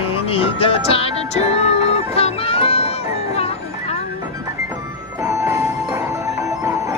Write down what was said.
Need the tiger to come out.